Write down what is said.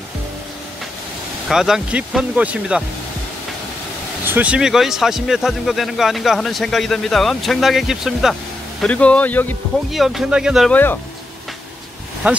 가장 깊은 곳입니다. 수심이 거의 40m 정도 되는 거 아닌가 하는 생각이 듭니다. 엄청나게 깊습니다. 그리고 여기 폭이 엄청나게 넓어요. 한